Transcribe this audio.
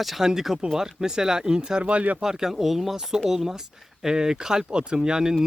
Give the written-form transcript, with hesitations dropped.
Handikapı var. Mesela interval yaparken olmazsa olmaz kalp atım yani.